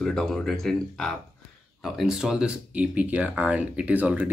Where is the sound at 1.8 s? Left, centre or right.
Centre.